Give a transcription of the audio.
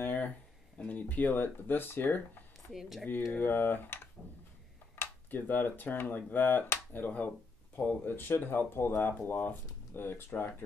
There, and then you peel it. But this here, if you give that a turn like that, it'll help pull. It should help pull the apple off the extractor.